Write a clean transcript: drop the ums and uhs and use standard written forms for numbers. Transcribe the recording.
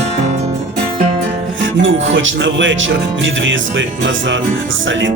Ну, хоч на вечір відвіз би назад.